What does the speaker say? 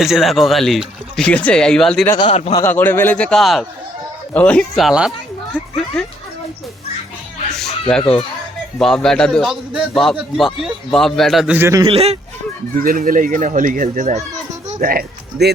দেখো খালি, ঠিক আছে? এই বালতিটা কার ফাঁকা করে ফেলেছে কার? ওই সালাদ। দেখো বাপ বেটা দুজন মিলে এইখানে হোলি খেলছে। দেখ দেখ দে।